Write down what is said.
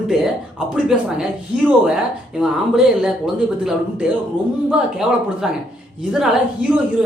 அப்படி பேசுறாங்க. ஹீரோவை இவன் ஆம்பளே இல்லை, குழந்தைய பெற்றுக்கல அப்படின்ட்டு ரொம்ப கேவலப்படுத்துறாங்க. இதனால ஹீரோ.